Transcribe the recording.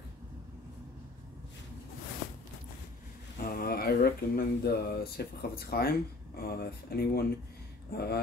I recommend Sefer Chafetz Chaim. If anyone